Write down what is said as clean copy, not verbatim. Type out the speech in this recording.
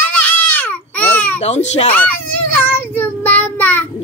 Oh, don't shout. Mama.